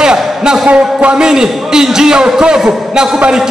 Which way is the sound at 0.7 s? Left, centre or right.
Right.